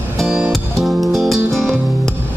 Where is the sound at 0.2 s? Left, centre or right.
Centre.